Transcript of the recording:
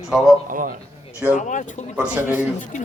Chairperson এই।